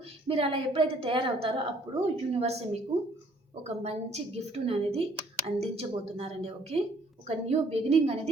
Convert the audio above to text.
మీరు అలా ఎప్పుడైతే తయారవుతారో అప్పుడు యూనివర్స్ మీకు ఒక మంచి గిఫ్ట్ అనేది అందించబోతున్నారండి. ఓకే, ఒక న్యూ బిగినింగ్ అనేది.